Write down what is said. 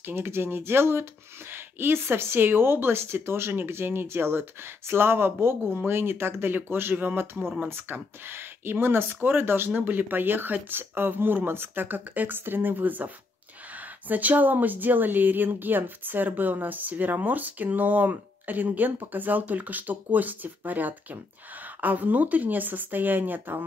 Нигде не делают. И со всей области тоже нигде не делают. Слава богу, мы не так далеко живем от Мурманска. И мы на скорой должны были поехать в Мурманск, так как экстренный вызов. Сначала мы сделали рентген в ЦРБ у нас в Североморске, но рентген показал только, что кости в порядке. А внутреннее состояние там